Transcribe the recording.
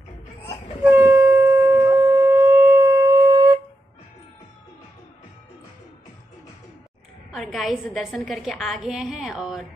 और गाइस दर्शन करके आ गए हैं और।